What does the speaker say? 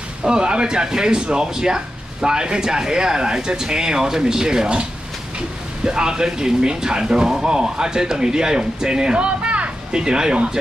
好，啊，欲食天使红虾，来欲食虾仔来，这青哦，这毋是熟的哦。这阿根廷名产的哦，吼，啊，这等于你爱用煎的啊，一定爱用煎。